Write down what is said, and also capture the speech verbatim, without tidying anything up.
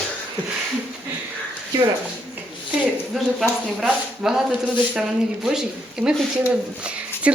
Юра, ти дуже класний брат, багато трудишся на ниві Божій, і ми хотіли б.